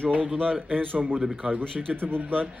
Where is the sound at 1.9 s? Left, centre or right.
Right.